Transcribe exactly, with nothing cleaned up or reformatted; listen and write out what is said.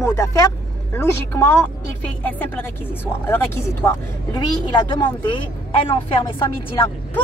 D'affaires, logiquement, il fait un simple réquisitoire. Réquisitoire. Lui, il a demandé un enfermé cent mille dinars.